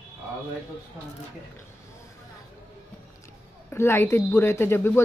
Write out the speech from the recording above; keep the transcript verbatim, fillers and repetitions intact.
आ गए तो उसका मतलब क्या? लाई थे बुरे थे जब भी बोल।